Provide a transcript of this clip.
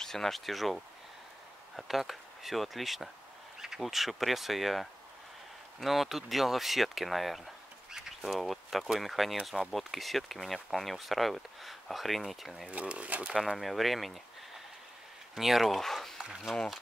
Сенаж тяжелый. А так, все отлично. Лучше пресса я... Но тут дело в сетке, наверное. Что вот такой механизм обмотки сетки меня вполне устраивает. Охренительный. Экономия времени, нервов. Ну,